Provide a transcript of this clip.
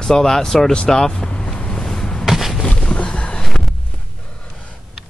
All that sort of stuff.